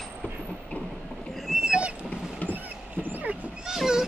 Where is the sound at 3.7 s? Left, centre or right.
Centre.